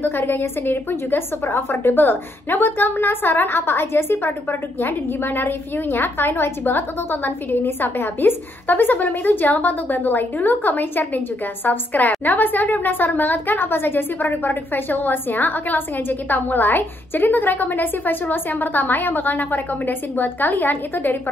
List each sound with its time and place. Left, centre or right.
0.0 s a woman's voice: left